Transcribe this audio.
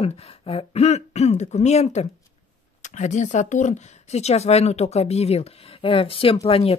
Документы. Один Сатурн сейчас войну только объявил всем планетам.